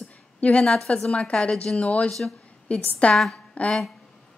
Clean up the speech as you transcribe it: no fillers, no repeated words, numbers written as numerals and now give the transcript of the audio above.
E o Renato faz uma cara de nojo e diz: tá, é.